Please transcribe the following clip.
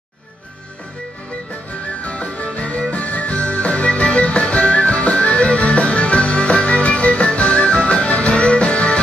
(no speech)